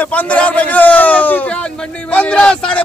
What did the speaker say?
15 रुपए किलो, 15।